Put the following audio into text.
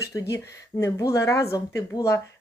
Ж тоді не була разом, ти була.